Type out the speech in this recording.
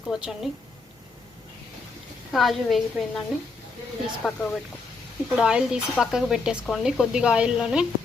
కోవచ్చండి. కాజు వేగిపోయిందండి, తీసి పక్కకు పెట్టుకో. ఇప్పుడు ఆయిల్ తీసి పక్కకు పెట్టేసుకోండి. కొద్దిగా ఆయిల్లోనే.